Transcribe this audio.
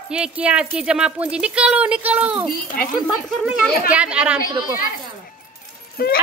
ये क्या आपकी जमा पूंजी, निकालो निकालो, ऐसे मत करना यार, क्या आराम से रुको।